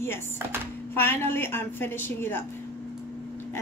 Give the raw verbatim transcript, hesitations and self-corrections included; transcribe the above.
Yes, finally I'm finishing it up.